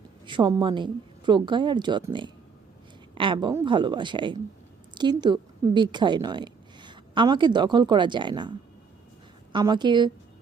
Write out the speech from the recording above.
সম্মানে, প্রজ্ঞায় আর যত্নে এবং ভালোবাসায়, কিন্তু ভিক্ষায় নয়। আমাকে দখল করা যায় না, আমাকে।